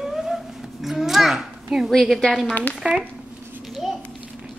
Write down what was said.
Mwah. Here, will you give Daddy Mommy's card? Yes.